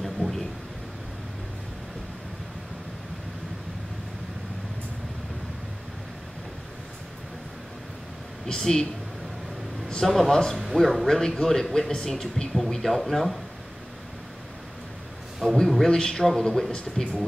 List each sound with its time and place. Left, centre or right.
0.0 s a sound: centre
8.5 s speech: centre
10.0 s speech: centre
10.3 s speech: centre
10.6 s speech: centre
11.1 s speech: centre
15.4 s a man's voice: centre